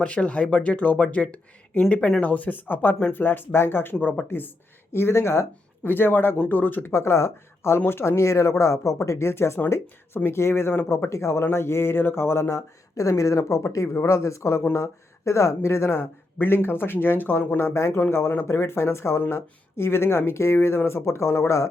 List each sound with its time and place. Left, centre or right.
0.0 s speech: centre
6.9 s speech: left
11.1 s speech: left
12.9 s speech: left
13.8 s speech: left
17.7 s speech: left